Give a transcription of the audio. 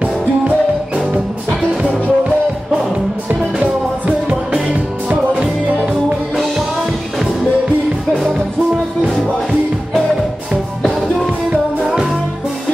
Do it, I can control it, huh? Even though I spend money, money, and the way you want, maybe make a mesmerize with your body, hey. Now do it all night for me.